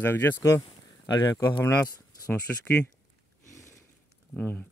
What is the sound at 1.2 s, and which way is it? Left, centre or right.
Speech, left.